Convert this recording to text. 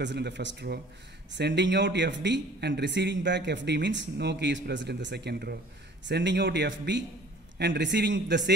Present in the first row. Sending out FD and receiving back FD means no key is present in the second row. Sending out FB and receiving the same.